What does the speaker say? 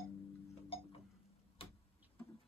(no speech)